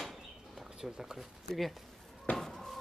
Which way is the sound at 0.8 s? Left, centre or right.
Centre.